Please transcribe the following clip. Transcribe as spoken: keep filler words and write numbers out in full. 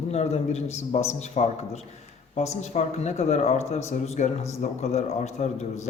Bunlardan birincisi basınç farkıdır. Basınç farkı ne kadar artarsa rüzgarın hızı da o kadar artar diyoruz.